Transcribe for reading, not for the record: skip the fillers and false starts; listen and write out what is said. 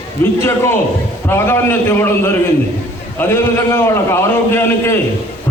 విద్యకు ప్రాధాన్యత ఇవ్వడం జరిగింది. అదేవిధంగా వాళ్ళకి ఆరోగ్యానికి.